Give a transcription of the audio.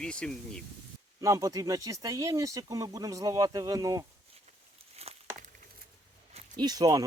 8 днів. Нам потрібна чиста ємність, яку ми будемо зливати вино. І шланг.